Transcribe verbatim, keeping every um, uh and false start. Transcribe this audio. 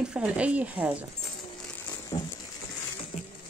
ينفع لأي حاجة.